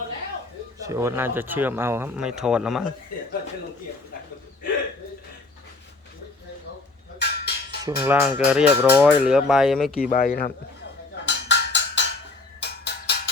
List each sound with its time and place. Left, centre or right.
0.8 s speech: centre
7.2 s a sound: left
7.9 s speech: centre
10.1 s speech: left
11.3 s music: left